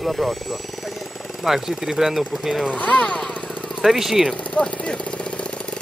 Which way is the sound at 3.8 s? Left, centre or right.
Centre.